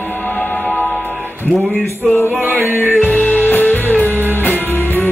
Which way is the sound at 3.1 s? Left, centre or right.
Left.